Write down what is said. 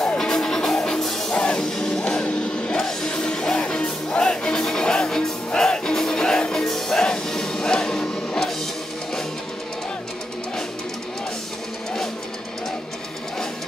(no speech)